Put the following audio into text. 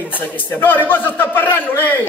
Che stiamo... No, di cosa sta parrannu lei?